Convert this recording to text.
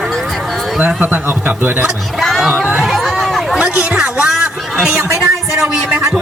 แล้วเขาตังเอากลับด้วยได้ไหมอ๋อได้ เมื่อกี้ถามว่าใครยังไม่ได้ CeraVe ไหมคะทุก